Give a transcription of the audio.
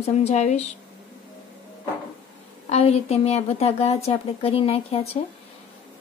સમજાવીશ. આવી રીતે મેં આ બધા ઘા જે આપણે કરી નાખ્યા છે.